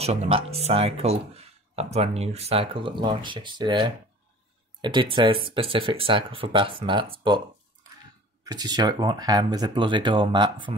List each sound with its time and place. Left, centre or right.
0.0 s speech: right
8.5 s speech: centre